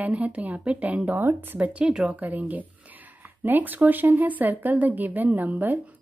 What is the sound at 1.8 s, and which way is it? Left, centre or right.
A woman's voice, centre.